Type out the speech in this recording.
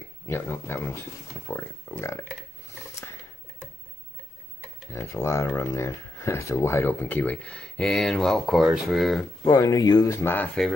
Yeah, no, that one's 40. We got it. That's a lot of room there. That's a wide open keyway. And, well, of course, we're going to use my favorite.